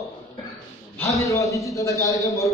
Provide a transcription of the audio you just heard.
भावी र नीति तथा कार्यक्रमहरू।